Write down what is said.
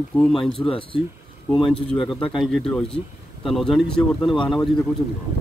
କେଉଁ ମାଇନ୍ସରୁ ଆସିଛି, କେଉଁ ମାଇନ୍ସରୁ ଯିବା କଥା, କାହିଁକି ଏଠି ରହିଛି ତା ନ ଜାଣିକି ସେ ବର୍ତ୍ତମାନ ବାହାନାବାଜି ଦେଖାଉଛନ୍ତି।